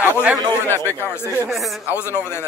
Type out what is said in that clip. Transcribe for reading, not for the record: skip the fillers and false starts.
I wasn't even over in that big conversation. I wasn't over there in that.